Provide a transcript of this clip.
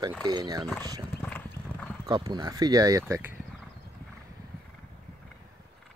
Kényelmesen. Kapunál figyeljetek.